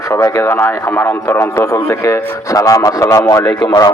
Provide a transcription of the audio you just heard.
সবাইকে জানাই আমার অন্তর অন্তঃস্থল থেকে সালাম, আসসালামু আলাইকুম।